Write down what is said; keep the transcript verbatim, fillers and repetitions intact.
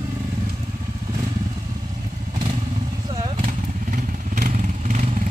(no speech)